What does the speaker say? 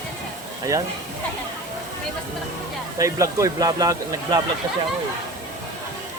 Ayan. May mas malaki dyan. Sa i-vlog ko, i-vlog, nag-vlog kasi ako eh.